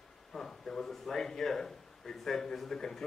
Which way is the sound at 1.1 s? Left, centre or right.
Centre.